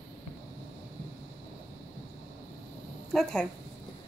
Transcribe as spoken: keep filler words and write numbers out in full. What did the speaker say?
Okay.